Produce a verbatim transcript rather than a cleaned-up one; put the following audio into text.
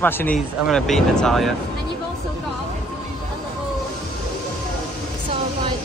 Smashing these, I'm gonna beat Natalia. And you've also got a little sort of like